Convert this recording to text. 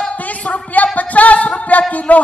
30 रुपया 50 रुपया किलो।